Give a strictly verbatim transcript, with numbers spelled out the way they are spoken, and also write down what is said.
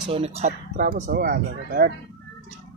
नि खतरा पो छ हौ आजको त।